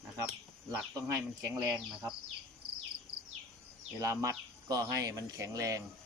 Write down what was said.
นะครับ หลักต้องให้มันแข็งแรงนะครับ เวลามัดก็ให้มันแข็งแรง